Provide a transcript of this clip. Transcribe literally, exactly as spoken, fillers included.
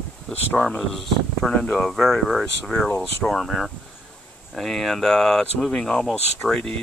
This storm has turned into a very, very severe little storm here. And uh, it's moving almost straight east.